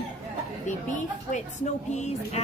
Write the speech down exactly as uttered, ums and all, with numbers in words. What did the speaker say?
The beef with snow peas.